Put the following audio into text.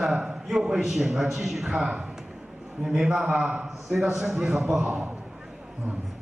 又会醒了，继续看，你明白吗？对他身体很不好，嗯。